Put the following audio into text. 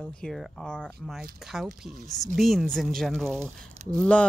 Here are my cowpeas, beans in general. Love.